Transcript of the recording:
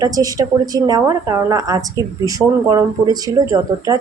চেষ্টা করেছি নেওয়ার, কেননা আজকে ভীষণ গরম পড়েছিল, যতটা।